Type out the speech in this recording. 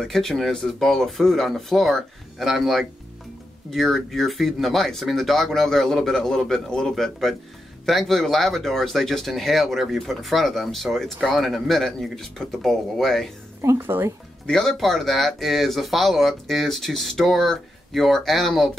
The kitchen, there's this bowl of food on the floor, and I'm like, you're feeding the mice. I mean, the dog went over there a little bit, a little bit, a little bit, but thankfully with Labradors, they just inhale whatever you put in front of them, so it's gone in a minute, and you can just put the bowl away. Thankfully. The other part of that is the follow-up is to store your animal.